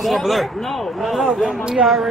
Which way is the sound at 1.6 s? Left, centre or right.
Centre.